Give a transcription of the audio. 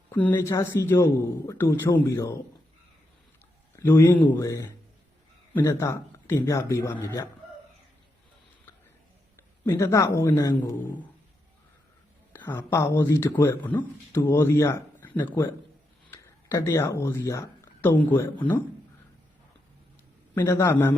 ခုနှစ်ချားစီးကြောကိုအတူချုံပြီးတော့လူရင်းကိုပဲမင်းတတင်ပြပေးပါမယ်ဗျ။မင်းတသဩဂနံကိုဒါပဩဇီတစ်ခွက်ပေါ့နော်။သူဩဇီကနှစ်ခွက်တတိယဩဇီကသုံးခွက်ပေါ့နော်။မင်းတသမန်။